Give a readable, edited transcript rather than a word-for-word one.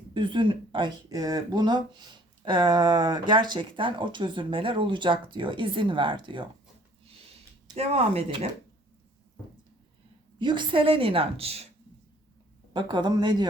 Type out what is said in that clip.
Bunu gerçekten o çözülmeler olacak diyor. İzin ver diyor. Devam edelim. Yükselen inanç. Bakalım ne diyor?